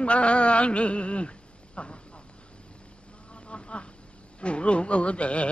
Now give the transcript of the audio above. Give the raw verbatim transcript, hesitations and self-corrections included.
உருகுதே.